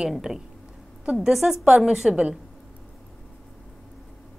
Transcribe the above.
Entry. तो this is permissible.